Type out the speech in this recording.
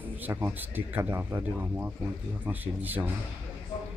Sa kantite kadav la devan mwa, kouma sa kantite disan la.